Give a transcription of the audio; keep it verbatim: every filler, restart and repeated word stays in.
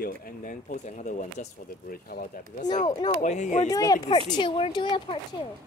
And then post another one just for the bridge. How about that? Because like, No, no, we're right here is nothing to doing a part see. two. We're doing a part two.